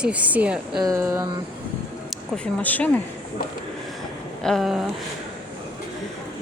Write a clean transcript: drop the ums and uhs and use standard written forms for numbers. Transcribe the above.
Ці всі кофемашини.